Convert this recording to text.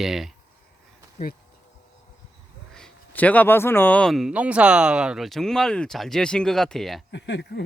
예. 제가 봐서는 농사를 정말 잘 지으신 것 같아요.